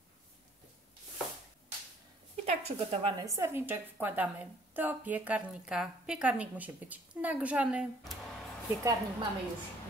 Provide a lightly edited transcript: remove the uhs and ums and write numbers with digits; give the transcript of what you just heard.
I tak przygotowany serniczek wkładamy do piekarnika. Piekarnik musi być nagrzany. Piekarnik mamy już